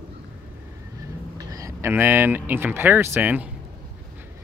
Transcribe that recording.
And then in comparison,